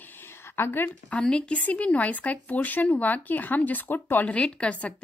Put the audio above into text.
अगर हमने किसी भी नॉइज का एक पोर्शन हुआ कि हम जिसको टॉलरेट कर सकते।